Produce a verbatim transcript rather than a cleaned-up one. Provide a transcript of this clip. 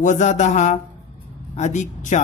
वजा दहा अधिक चार.